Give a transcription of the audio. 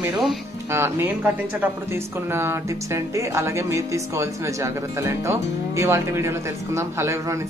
మీరు నేను కట్టించేటప్పుడు తీసుకున్న టిప్స్ ఏంటి, అలాగే మీరు తీసుకోవాల్సిన జాగ్రత్తలు ఏంటో ఇవాళ వీడియోలో తెలుసుకుందాం. Hello everyone.